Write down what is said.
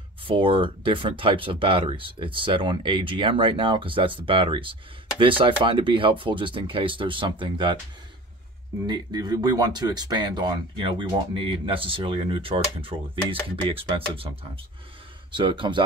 for different types of batteries. It's set on AGM right now because that's the batteries. This I find to be helpful just in case there's something that we want to expand on. You know, we won't need necessarily a new charge controller. These can be expensive sometimes. So it comes out.